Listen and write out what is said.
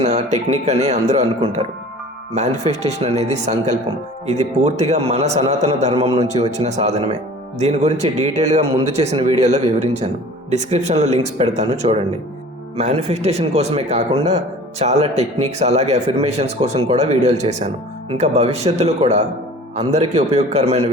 Technique అని అందరూ అనుకుంటారు. మేనిఫెస్టేషన్ అనేది సంకల్పం. ఇది పూర్తిగా మన సనాతన ధర్మం నుంచి వచ్చిన సాధనమే. దీని గురించి డీటెయిల్గా ముందు చేసిన వీడియోలో వివరించాను. డిస్క్రిప్షన్లో లింక్స్ పెడతాను, చూడండి. మేనిఫెస్టేషన్ కోసమే కాకుండా చాలా టెక్నిక్స్ అలాగే అఫర్మేషన్స్ కోసం కూడా వీడియోలు చేశాను. ఇంకా భవిష్యత్తులో కూడా అందరికీ ఉపయోగకరమైన.